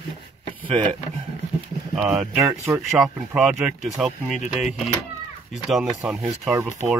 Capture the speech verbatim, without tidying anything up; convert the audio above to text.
fit. Uh, Derek's Workshop and Project is helping me today. He, he's done this on his car before.